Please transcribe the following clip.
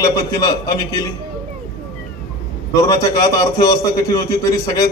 पद्धतीनं आम्ही केली. कोरोनाच्या काळात अर्थव्यवस्था कठीण होती तरी सगळ्यात.